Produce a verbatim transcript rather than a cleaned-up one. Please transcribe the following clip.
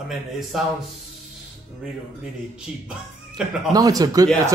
I mean, it sounds really, really cheap. You know? No, it's a good, Yeah. It's